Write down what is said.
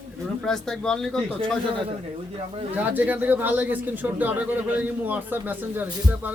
এটার প্রাইস থাকবে অনলি কত? 600 টাকা। যার যেখান থেকে ভালো লাগে স্ক্রিনশট দিয়ে অর্ডার করে ফেলে, ইমো, হোয়াটসঅ্যাপ, মেসেঞ্জার যেটা পারেন।